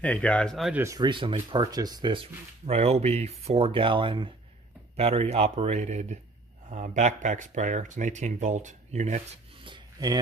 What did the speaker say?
Hey guys, I just recently purchased this Ryobi 4-gallon battery operated backpack sprayer. It's an 18-volt unit. And